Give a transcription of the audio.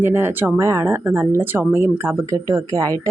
കുഞ്ഞിന് ചുമയാണ്, നല്ല ചുമയും കഫക്കെട്ടും ഒക്കെ ആയിട്ട്.